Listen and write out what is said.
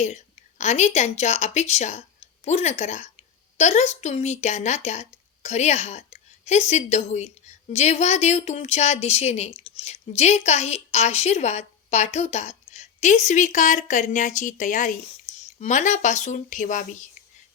आणि त्यांच्या अपेक्षा पूर्ण करा, तरच तुम्ही त्या नात्यात खरे आहात हे सिद्ध होईल. जेव्हा देव तुमच्या दिशेने जे काही आशीर्वाद पाठवतात ते स्वीकार करण्याची तयारी मनापासून ठेवावी.